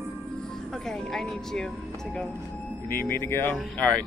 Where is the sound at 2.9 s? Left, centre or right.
Left.